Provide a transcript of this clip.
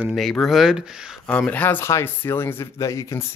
Neighborhood. It has high ceilings that you can see.